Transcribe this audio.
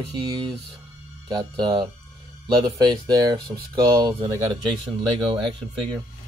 Got Leatherface there, some skulls, and I got a Jason Lego action figure.